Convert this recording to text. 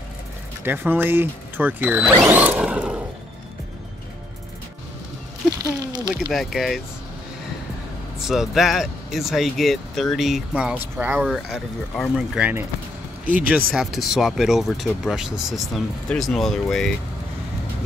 Definitely torquier now. Look at that, guys. So that is how you get 30 miles per hour out of your Arrma Granite. You just have to swap it over to a brushless system. There's no other way.